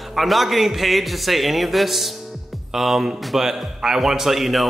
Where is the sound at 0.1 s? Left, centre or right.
Centre.